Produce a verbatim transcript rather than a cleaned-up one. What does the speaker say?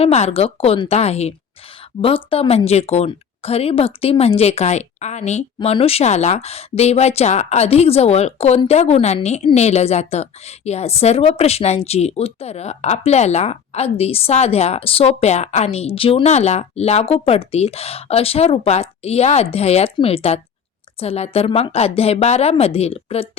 मार्ग कोणता आहे? भक्त म्हणजे कोण? खरी भक्ती म्हणजे काय? आणि मनुष्याला देवाच्या अधिक जवळ कोणत्या गुणांनी नेलं जातं? या सर्व प्रश्नांची उत्तरं आपल्याला अगदी साध्या, सोप्या आणि जीवनाला लागू पडतील अशा रूपात या अध्यायात मिळतात. चला तर मग अध्याय बारामधील प्रत्येक.